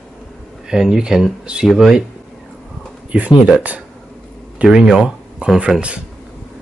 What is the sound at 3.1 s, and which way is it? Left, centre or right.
Speech, right.